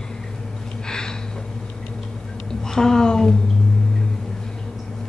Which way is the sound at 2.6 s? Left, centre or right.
Centre.